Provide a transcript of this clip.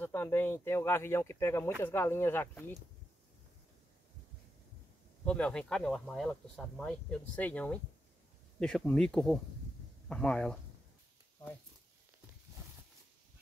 Também tem o gavião que pega muitas galinhas aqui. Ô Mel, vem cá, Mel, armar ela que tu sabe mais. Eu não sei não, hein? Deixa comigo que eu vou armar ela. Vai.